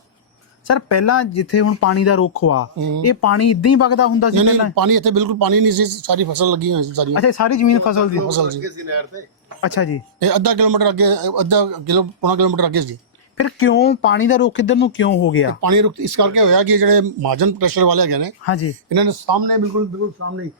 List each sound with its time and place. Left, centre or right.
0.7 s speech: left
4.4 s a man's voice: right
7.1 s speech: left
8.3 s a man's voice: right
8.6 s speech: right
9.6 s speech: left
10.2 s a man's voice: right
13.3 s speech: left
15.6 s a man's voice: right
18.4 s speech: left
18.9 s a man's voice: right
20.1 s speech: right